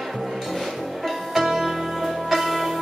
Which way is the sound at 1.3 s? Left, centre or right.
Centre.